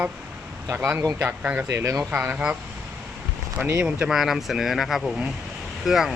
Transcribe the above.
จากร้านกงจักรการเกษตรเรืองเขาคานะครับ วันนี้ผมจะมานำเสนอนะครับผมเครื่อง